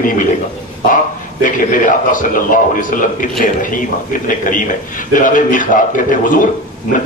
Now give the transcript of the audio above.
नहीं मिलेगा। हाँ देखिए मेरे आका सल्लल्लाहु अलैहि वसल्लम कितने रहीम, कितने करीम है। जनाब मिक़दाद कहते हैं हुजूर।